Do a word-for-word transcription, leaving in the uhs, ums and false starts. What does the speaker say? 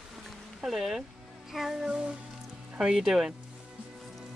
Hello. Hello. How are you doing?